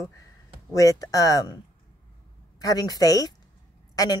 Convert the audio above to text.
with having faith. And in